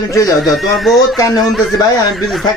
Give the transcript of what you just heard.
চলে যাও, যাও। তোমার বহুত কান্না শুনতেছি ভাই, আমি বিদেশ।